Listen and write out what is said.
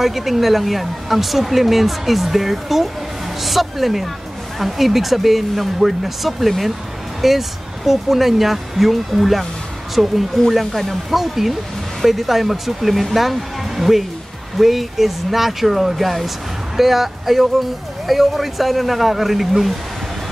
Marketing na lang yan. Ang supplements is there to supplement. Ang ibig sabihin ng word na supplement is pupunan niya yung kulang. So kung kulang ka ng protein, pwede tayo mag-supplement ng whey. Whey is natural, guys. Kaya ayoko rin sana nakakarinig nung